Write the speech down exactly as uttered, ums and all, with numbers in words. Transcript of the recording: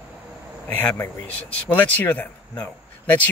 I have my reasons. Well, let's hear them. No. Let's hear.